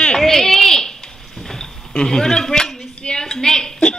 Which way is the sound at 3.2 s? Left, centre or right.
Centre.